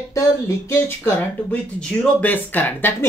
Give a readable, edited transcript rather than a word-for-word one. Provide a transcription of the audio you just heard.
Leakage current with zero base current. That means